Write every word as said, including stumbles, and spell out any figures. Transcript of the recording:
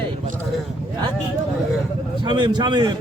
Shamim Shamim.